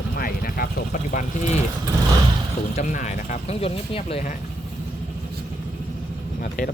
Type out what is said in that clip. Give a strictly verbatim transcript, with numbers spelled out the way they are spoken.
ใหม่นะครับโฉมปัจจุบันที่ ศูนย์จำหน่ายนะครับ เครื่องยนต์เงียบๆเลยฮะ มา test.